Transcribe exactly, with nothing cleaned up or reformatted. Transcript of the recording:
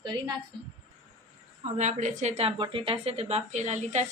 કરી નાખશું. હવે આપણે છે ત્યાં બટેટા છે તે બાફેલા લીધા.